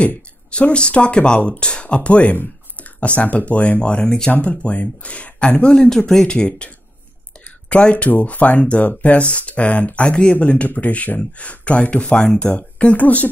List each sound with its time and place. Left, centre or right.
0.5 s speech: left
12.5 s speech: left